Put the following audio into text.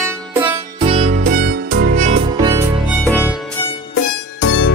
(no speech)